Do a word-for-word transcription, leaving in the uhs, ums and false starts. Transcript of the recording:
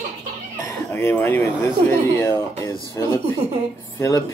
Okay, well, anyway, this video is Philip Philip.